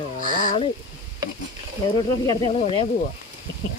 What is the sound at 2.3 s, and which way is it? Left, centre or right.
Speech, centre.